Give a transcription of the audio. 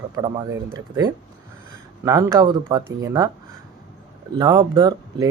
படமாக இருந்திருக்குது. நான்காவது பார்த்தீங்கன்னா லாப்டர்.